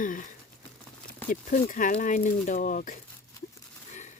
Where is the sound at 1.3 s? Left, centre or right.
Left.